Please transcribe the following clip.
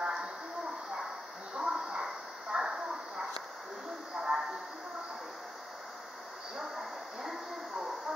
1号車、2号車、3号車、グリーン車は1号車です。潮風19号。